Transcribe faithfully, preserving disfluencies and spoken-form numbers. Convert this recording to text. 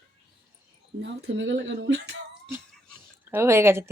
নাও, থেমে গেলে কেন? হয়ে গেছে।